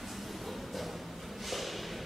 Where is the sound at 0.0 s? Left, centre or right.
Centre.